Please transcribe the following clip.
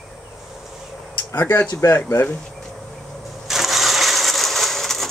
I got you back, baby.